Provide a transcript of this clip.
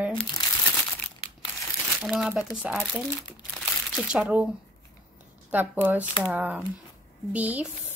Ano nga ba to sa atin? Chicharo. Tapos, beef.